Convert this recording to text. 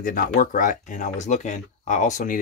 Did not work right, and I was looking. I also needed